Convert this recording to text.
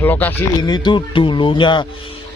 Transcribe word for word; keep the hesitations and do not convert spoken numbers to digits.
Lokasi ini tuh dulunya.